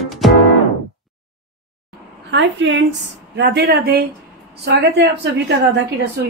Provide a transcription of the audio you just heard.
Hi friends, Radhe Radhe. स्वागत है आप सभी का राधा की रसोई।